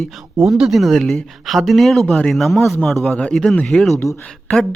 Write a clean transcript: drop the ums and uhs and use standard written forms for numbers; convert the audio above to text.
ಒಂದು ದಿನದಲ್ಲಿ 17 ಬಾರಿ ನಮಾಜ್ ಮಾಡುವಾಗ ಇದನ್ನು ಹೇಳುವುದು.